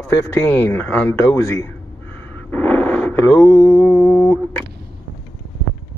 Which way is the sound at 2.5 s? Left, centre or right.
Centre.